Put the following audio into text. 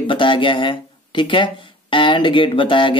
बताया गया है, ठीक है, एंड गेट बताया गया।